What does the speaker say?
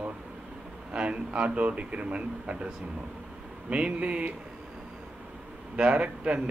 Mode and autodecrement addressing mode. Mainly direct and